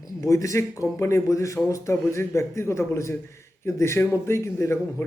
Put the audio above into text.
বৈদেশিক কোম্পানি, বৈদেশিক সংস্থা, বৈদেশিক ব্যক্তির কথা বলেছে, কিন্তু দেশের মধ্যেই কিন্তু এরকম।